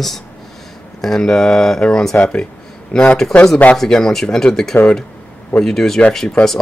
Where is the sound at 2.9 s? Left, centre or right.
Left.